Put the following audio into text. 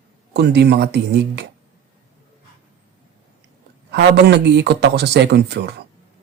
kundi mga tinig. Habang nag-iikot ako sa second floor,